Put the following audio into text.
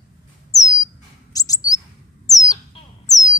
(no speech)